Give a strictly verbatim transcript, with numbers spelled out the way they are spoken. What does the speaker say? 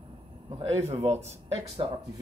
Nog even wat extra activeren.